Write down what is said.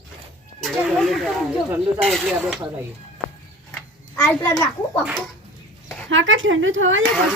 ઠંડુ થાય એટલે આપણે ખવડાવીએ. આ પેલા નાખું પક્કું. હા, કા ઠંડુ થવા દે.